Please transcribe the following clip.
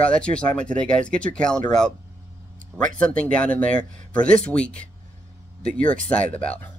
That's your assignment today, guys. Get your calendar out. Write something down in there for this week that you're excited about.